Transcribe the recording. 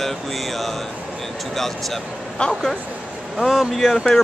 In 2007. Okay. You got a favorite